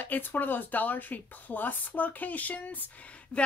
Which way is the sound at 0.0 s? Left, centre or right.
Left.